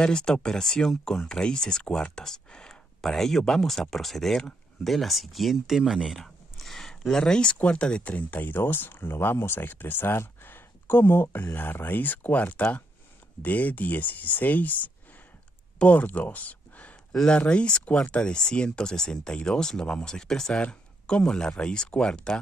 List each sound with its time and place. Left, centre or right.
0.0 s speech: centre
5.8 s speech: centre
6.0 s a sound: centre
7.5 s speech: centre